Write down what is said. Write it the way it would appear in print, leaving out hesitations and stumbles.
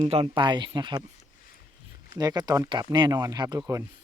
ตอนไปนะครับ แล้วก็ตอนกลับแน่นอนครับทุกคน